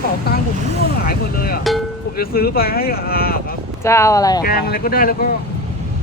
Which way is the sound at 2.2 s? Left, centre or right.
Left.